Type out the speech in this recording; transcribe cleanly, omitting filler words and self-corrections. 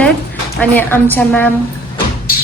आहेत आणि आमच्या मॅम.